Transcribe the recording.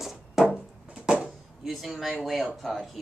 Using my whale pod here.